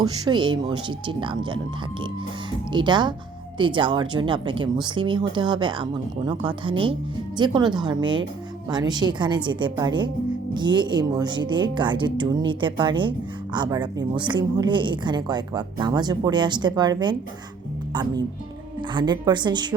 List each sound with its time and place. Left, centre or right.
0.0 s speech: centre
2.7 s speech: centre